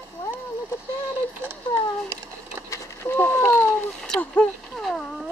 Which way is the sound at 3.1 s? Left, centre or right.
Left.